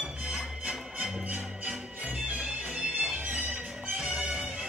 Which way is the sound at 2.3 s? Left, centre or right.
Right.